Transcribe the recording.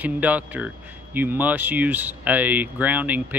Conductor, you must use a grounding